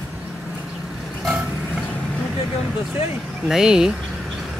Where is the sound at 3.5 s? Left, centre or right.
Centre.